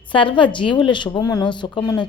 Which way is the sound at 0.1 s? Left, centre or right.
Left.